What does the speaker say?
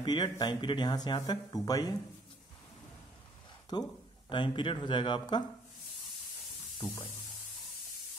Time period यहाँ से यहाँ तक 2 पाई है, तो टाइम पीरियड हो जाएगा आपका 2 पाई।